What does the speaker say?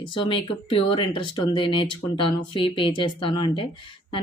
So మీకు pure interest ఉంది, నేర్చుకుంటాను, ఫీ పే చేస్తాను అంటే.